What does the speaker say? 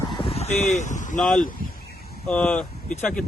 تے نال پچھا کیتا۔